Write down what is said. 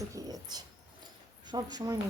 শুকিয়ে যাচ্ছে সব সময়।